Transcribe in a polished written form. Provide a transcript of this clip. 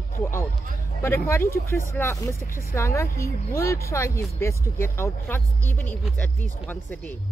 Throughout. But according to Mr. Chris Langa, he will try his best to get out trucks, even if it's at least once a day.